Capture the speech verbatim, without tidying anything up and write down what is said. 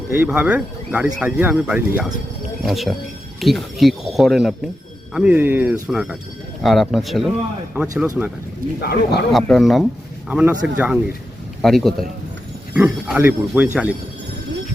এইভাবে গাড়ি সাজিয়ে আমি বাড়ি নিয়ে আসবো। আচ্ছা, কি কি করেন আপনি? আমি সোনার কাজ করি। আর আপনার ছেলে? আমার ছেলেও সোনার কাজ করে। আ- আপনার নাম? আমার নাম শেখ জাহাঙ্গীর। বাড়ি কোথায়? আলিপুর, বইচি আলিপুর।